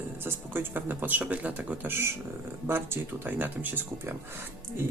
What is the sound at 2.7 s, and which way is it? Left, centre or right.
Speech, right.